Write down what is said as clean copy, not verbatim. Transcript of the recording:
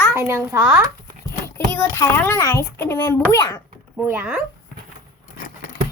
설명서, 그리고 다양한 아이스크림의 모양.